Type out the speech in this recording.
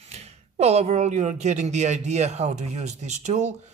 Well, overall, you're getting the idea how to use this tool.